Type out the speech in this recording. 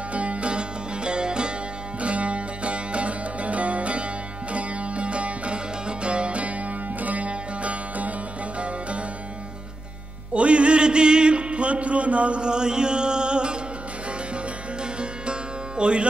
Oy verdik patron ağaya.